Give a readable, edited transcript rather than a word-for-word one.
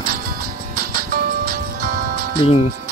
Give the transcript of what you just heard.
ลิง